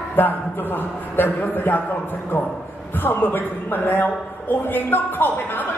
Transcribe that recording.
ได้พระเจ้าค่ะ แต่เดี๋ยวสัญญากับฉันก่อน ถ้าเมื่อไปถึงมันแล้ว องค์หญิงต้องเข้าไปหามัน